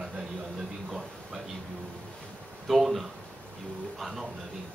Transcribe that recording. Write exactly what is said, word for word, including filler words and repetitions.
Brother, you are loving God. But if you don't, uh, you are not loving.